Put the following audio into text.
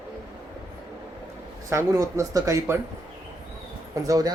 सांगून होत नसतं काही पण, पण जाऊ द्या.